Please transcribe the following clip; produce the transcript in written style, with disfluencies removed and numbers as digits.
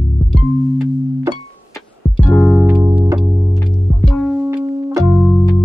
(no speech)